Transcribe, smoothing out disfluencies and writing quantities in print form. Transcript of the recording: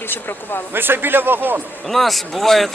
Ще бракувало. Ми ще біля вагону. У нас буває.